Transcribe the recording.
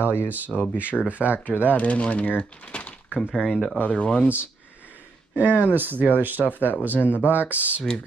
Value, so be sure to factor that in when you're comparing to other ones. And this is the other stuff that was in the box. We've